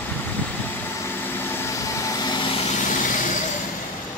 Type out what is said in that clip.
(no speech)